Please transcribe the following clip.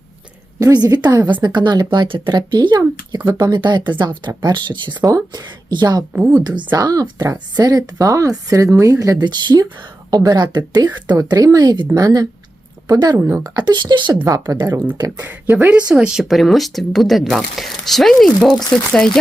Друзі, вітаю вас на каналі Плаття Терапія. Як ви пам'ятаєте, завтра перше число. Я буду завтра серед вас, серед моїх глядачів, обирати тих, хто отримає від мене подарунок, а точніше два подарунки. Я вирішила, що переможців буде два. Швейний бокс оце я.